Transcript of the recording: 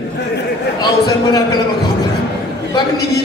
Ausan mana kala mako. Bak nigi.